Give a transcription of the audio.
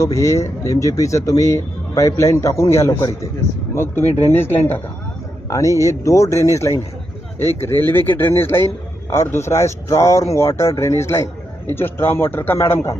हे एमजेपीचं तुम्ही पाईपलाईन टाकून घ्या लवकर इथे, मग तुम्ही ड्रेनेज लाईन टाका. आणि ये दो ड्रेनेज लाइन है, एक रेलवे की ड्रेनेज लाइन और दूसरा है storm water drainage line. ये जो स्टॉर्म वाटर का मैडम काम.